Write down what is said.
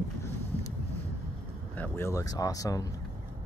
That wheel looks awesome.